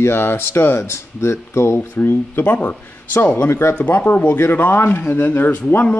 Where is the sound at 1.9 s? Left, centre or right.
Left.